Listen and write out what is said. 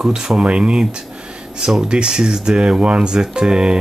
Good for my need. So this is the ones that